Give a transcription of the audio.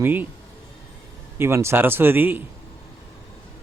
இவன் சரஸ்வதி.